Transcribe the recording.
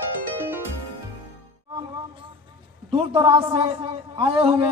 दूर दराज से आए हुए।